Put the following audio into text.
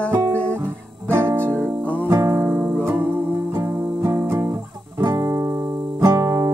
Been better on your own.